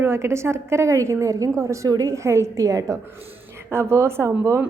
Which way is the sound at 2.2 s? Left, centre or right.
Right.